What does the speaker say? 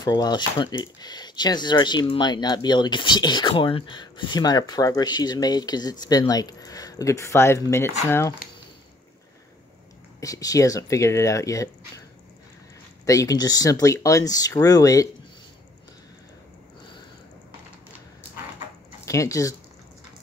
For a while. Chances are she might not be able to get the acorn with the amount of progress she's made, because it's been like a good 5 minutes now. She hasn't figured it out yet. That you can just simply unscrew it. Can't just